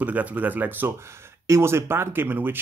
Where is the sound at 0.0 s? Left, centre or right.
Centre.